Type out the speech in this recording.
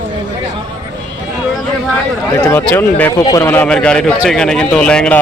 দেখতে পাচ্ছেন ব্যাপক পরিমাণে আমের গাড়ি ঢুকছে এখানে, কিন্তু ল্যাংড়া।